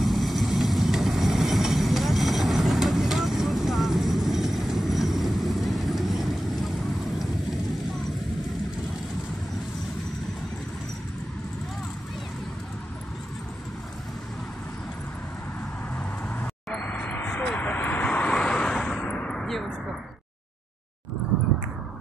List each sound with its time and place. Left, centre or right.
0.0 s vehicle: centre
16.8 s vehicle: centre
18.9 s a sound: centre